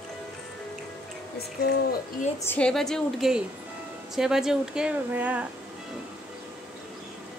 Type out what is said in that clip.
इसको ये 6 बजे उठ गई, 6 बजे उठ के मेरा।